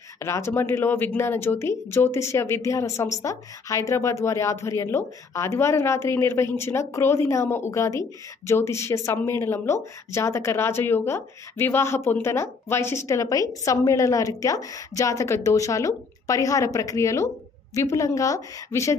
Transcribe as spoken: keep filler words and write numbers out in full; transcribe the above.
రాజమండ్రిలో విజ్ఞాన జ్యోతి జ్యోతిష్య విజ్ఞాన సంస్థ హైదరాబాద్ వారి ఆధ్వర్యంలో ఆదివారం రాత్రి నిర్వహించిన క్రోధినామ ఉగాది జ్యోతిష్య సమ్మేళనంలో జాతక రాజయోగ, వివాహ పొంతన వైశిష్ట్యలపై సమ్మేళన రీత్యా జాతక దోషాలు, పరిహార ప్రక్రియలు విపులంగా విశ.